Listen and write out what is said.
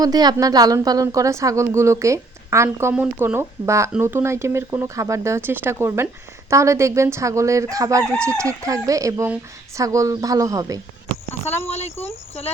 মধ্যে আপনার লালন পালন করা ছাগলগুলোকে আনকমন কোনো বা নতুন আইটেমের কোনো খাবার দেওয়ার চেষ্টা করবেন, তাহলে দেখবেন ছাগলের খাবার রুচি ঠিক থাকবে এবং ছাগল ভালো হবে। আসসালামু আলাইকুম, চলে।